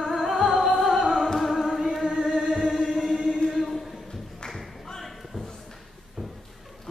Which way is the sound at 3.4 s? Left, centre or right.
Centre.